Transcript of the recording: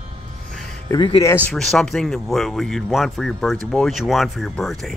If you could ask for something what you'd want for your birthday, what would you want for your birthday?